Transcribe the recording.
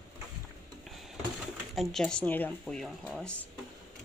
Adjust nyo lang po yung hose.